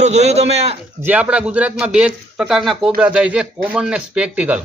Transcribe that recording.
જોયું તમે, જે આપણા ગુજરાતમાં બે પ્રકારના કોબરા થાય છે, કોમન ને સ્પેક્ટિકલ.